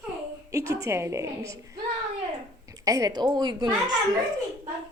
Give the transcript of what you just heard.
2 TL'ymiş. Bunu alıyorum. Evet, o uygunmuş. Bak.